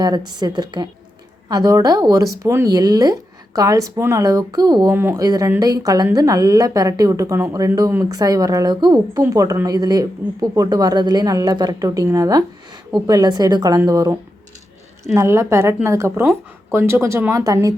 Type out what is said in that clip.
அரைச்சி சேர்த்துருக்கேன். அதோட ஒரு ஸ்பூன் எள், 1/4 ஸ்பூன் அளவுக்கு ஓமம், இது ரெண்டையும் கலந்து நல்லா பெரட்டி விட்டுக்கணும். ரெண்டும் மிக்ஸ் ஆகி வர்ற அளவுக்கு உப்பும் போட்டுறணும். இதிலே உப்பு போட்டு வர்றதுலேயே நல்லா பெரட்டி விட்டிங்கன்னா தான் உப்பு எல்லா சைடும் கலந்து வரும். நல்லா பெரட்டினதுக்கப்புறம் கொஞ்சம் கொஞ்சமாக தண்ணி.